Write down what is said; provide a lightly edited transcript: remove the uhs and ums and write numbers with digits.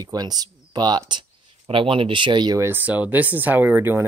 Sequence, but what I wanted to show you is, so this is how we were doing